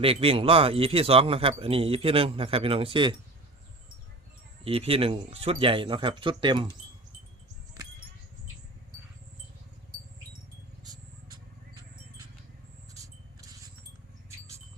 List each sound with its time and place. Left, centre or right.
0.0 s speech: right
4.6 s speech: right
13.0 s vehicle: centre